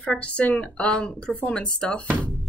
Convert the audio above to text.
Practicing performance stuff.